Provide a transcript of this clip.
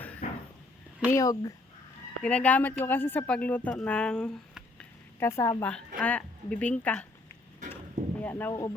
Niyog. Ginagamit ko kasi sa pagluto ng kasaba. Ah, bibingka. Kaya nauubos.